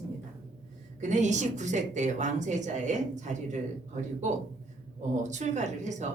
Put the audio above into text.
그는 29세 때 왕세자의 자리를 버리고 출가를 해서